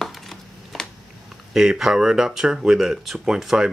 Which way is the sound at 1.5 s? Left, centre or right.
Centre.